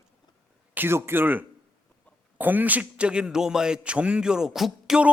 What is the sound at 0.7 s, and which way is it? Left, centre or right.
A man's voice, right.